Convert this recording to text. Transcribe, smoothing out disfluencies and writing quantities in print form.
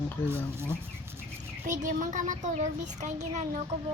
Okay lang, oh. Pwede man ka matulog biskan ginano ko.